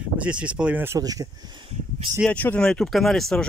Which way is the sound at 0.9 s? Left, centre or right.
Right.